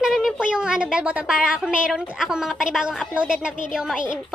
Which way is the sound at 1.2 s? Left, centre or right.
Centre.